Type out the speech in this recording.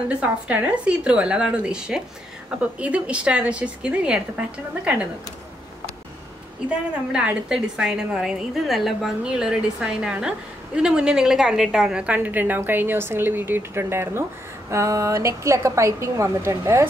Soft ആണ്, see through അല്ല, അതാണ് ഉദ്ദേശിച്ചത്. അപ്പം ഇതും ഇഷ്ടമായെന്ന് വിശ്വസിക്കുന്നു. ഇനി അടുത്ത പാറ്റേൺ ഒന്ന് കണ്ടു നോക്കാം. ഇതാണ് നമ്മുടെ അടുത്ത ഡിസൈൻ എന്ന് പറയുന്നത്. ഇത് നല്ല ഭംഗിയുള്ളൊരു ഡിസൈനാണ്. ഇതിന് മുന്നേ നിങ്ങൾ കണ്ടിട്ടുണ്ടാവും, കഴിഞ്ഞ ദിവസങ്ങളിൽ വീഡിയോ ഇട്ടിട്ടുണ്ടായിരുന്നു. നെക്കിലൊക്കെ പൈപ്പിംഗ് വന്നിട്ടുണ്ട്.